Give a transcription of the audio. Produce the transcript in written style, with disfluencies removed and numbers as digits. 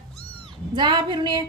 जा फिरून ये.